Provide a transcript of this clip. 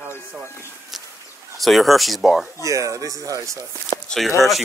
So your Hershey's bar. Yeah, this is how I saw it. So your Hershey.